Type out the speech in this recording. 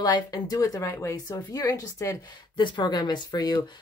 Life and do it the right way. So if you're interested, this program is for you.